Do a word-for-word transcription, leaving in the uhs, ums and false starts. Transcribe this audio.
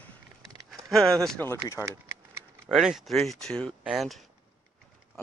This is gonna look retarded. Ready? Three, two, and.